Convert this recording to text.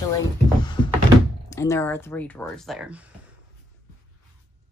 And there are 3 drawers there.